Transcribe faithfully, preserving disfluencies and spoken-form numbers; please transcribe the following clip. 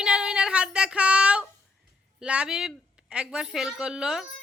Winner winner হাত দেখাও। লাবিব একবার ফেল করলো।